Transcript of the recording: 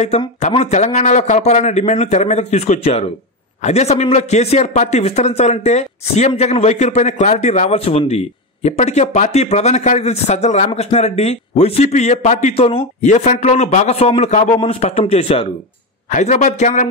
సైతం తమను తెలంగాణలో కలపాలనే డిమాండ్ను తెర మీదకు తీసుకొచ్చారు. అదే సమయంలో KCR party విస్తరించాలంటే CM Jagan వైఖరిపైన clarity రావాల్సి ఉంది. ఇప్పటికే పార్టీ ప్రధాన కార్యదర్శి సజ్జల రామకృష్ణారెడ్డి వైసీపీ ఏ పార్టీతోనూ ఏ ఫ్రంట్లోనూ భాగస్వాములు కాబోమని స్పష్టం చేశారు. హైదరాబాద్ కేంద్రంగా.